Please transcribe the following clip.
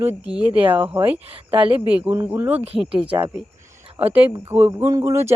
দিয়ে দেওয়া হয় তাহলে বেগুনগুলো ঘেঁটে যাবে। অতএব বেগুনগুলো।